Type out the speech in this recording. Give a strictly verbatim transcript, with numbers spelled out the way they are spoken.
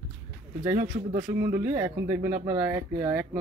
তো যাই হোক সুপ্রিয় দর্শক মণ্ডলী, এখন দেখবেন আপনারা এক এক।